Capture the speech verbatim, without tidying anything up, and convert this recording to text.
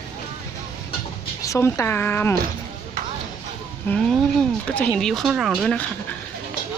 ส้มตำ อืมก็จะเห็นวิวข้างหลังด้วยนะคะ